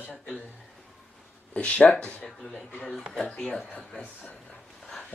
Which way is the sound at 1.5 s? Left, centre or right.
Left.